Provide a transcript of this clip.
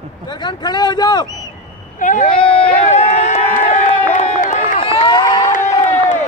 खड़े हो जाओ।